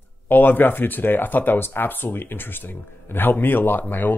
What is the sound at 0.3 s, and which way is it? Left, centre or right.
Speech, left.